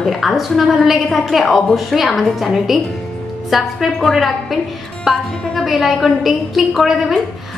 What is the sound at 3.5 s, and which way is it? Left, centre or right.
A woman's voice, centre.